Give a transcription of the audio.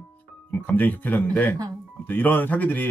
좀 감정이 격해졌는데 아무튼 이런 사기들이.